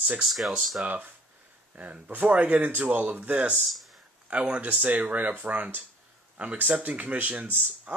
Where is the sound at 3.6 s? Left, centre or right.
Centre.